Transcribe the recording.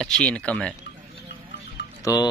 अच्छी इनकम है। तो।